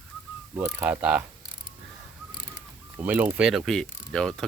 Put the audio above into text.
ลวดคาตา ผมไม่ลงเฟซหรอกพี่ เดี๋ยวถ้า